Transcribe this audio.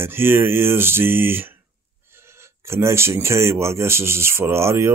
And here is the connection cable. I guess this is for the audio.